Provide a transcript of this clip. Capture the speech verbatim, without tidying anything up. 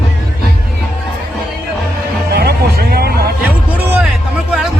એવું થોડું હોય, તમે કોઈ.